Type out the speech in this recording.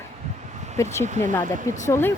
Перчить не треба, підсолив.